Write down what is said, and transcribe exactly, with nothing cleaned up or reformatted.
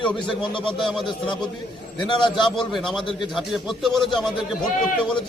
অভিষেক বন্দ্যোপাধ্যায় আমাদের সেনাপতি, তেনারা যা বলবেন, আমাদেরকে ঝাঁপিয়ে পড়তে বলেছে, আমাদেরকে ভোট করতে বলেছে।